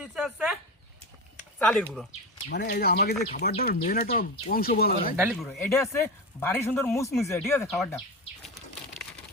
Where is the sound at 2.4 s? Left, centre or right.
Left.